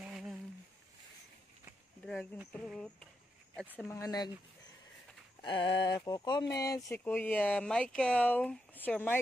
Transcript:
Dragon fruit. At sa mga nag ko-comment, si Kuya Michael, Sir Michael.